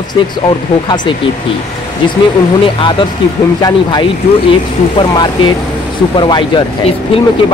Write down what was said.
Sex और धोखा से की थी, जिसमें उन्होंने आदर्श की भूमिका निभाई जो एक सुपरमार्केट सुपरवाइजर है। इस फिल्म के।